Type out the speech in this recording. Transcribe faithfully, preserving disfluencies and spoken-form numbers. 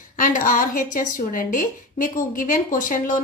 And RHS చూడండి, మీకు given క్వశ్చన్లో.